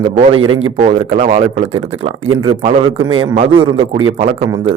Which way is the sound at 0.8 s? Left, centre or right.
Right.